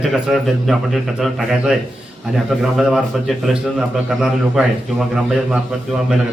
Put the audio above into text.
कचरा डस्टबिन आपण जे कचरा टाकायचा आहे आणि आपल्या ग्रामपंचायतमार्फत जे कलेक्शन आपलं करणारे लोक आहेत किंवा ग्रामपंचायतमार्फत किंवा महिला.